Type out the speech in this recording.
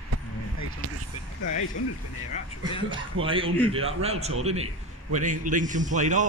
800's been here actually. Yeah. Well, 800 did that rail tour, didn't it? When Lincoln played.